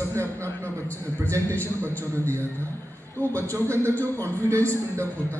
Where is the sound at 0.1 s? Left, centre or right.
Right.